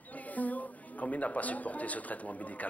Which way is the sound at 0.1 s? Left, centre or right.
Left.